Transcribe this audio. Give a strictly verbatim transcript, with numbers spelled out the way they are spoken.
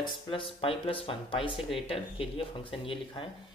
X plus pi plus one, pi से greater के लिए फंक्शन ये लिखा है।